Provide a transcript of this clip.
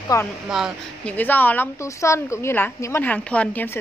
Còn những cái giò long tu xuân cũng như là những mặt hàng thuần thì em sẽ.